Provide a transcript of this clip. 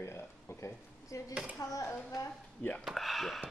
Okay. So just color over? Yeah.